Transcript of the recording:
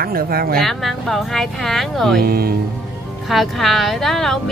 Nữa phải không em? Dạ mang bầu 2 tháng rồi. Ừ. Khờ khờ đó đâu.